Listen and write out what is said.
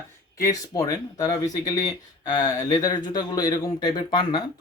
Keats পরেন তারা basically লেদারের জুতাগুলো এরকম টাইপের পান না।